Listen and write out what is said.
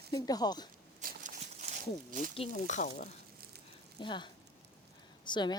หนึ่งดอก โหกิ้งลงเขาอะ นี่ค่ะ สวยไหม